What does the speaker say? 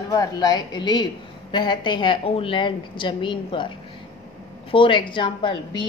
जानवर लिव रहते हैं ऑन लैंड जमीन पर। For example.